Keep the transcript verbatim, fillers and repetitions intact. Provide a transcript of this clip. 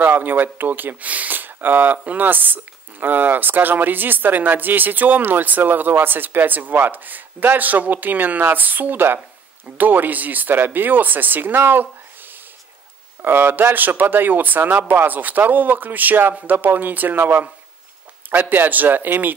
Выравнивать токи. У нас, скажем, резисторы на десять ом, ноль целых двадцать пять ватт. Дальше вот именно отсюда до резистора берется сигнал. Дальше подается на базу второго ключа дополнительного. Опять же, эмит.